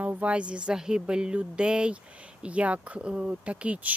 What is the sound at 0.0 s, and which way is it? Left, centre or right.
Speech, right.